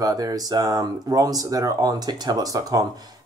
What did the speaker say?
There's ROMs that are on techtablets.com.